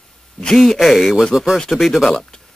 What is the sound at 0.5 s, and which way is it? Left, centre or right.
Speech, centre.